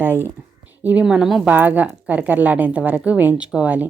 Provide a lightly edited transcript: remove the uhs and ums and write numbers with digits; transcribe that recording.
ఇవి మనము బాగా కరకరలాడేంత వరకు వేయించుకోవాలి.